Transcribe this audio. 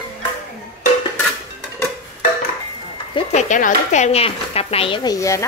Tiếp theo chảo nồi tiếp theo nha. Cặp này thì nó.